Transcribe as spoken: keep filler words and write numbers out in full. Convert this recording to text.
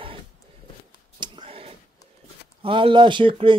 Alla kyckling.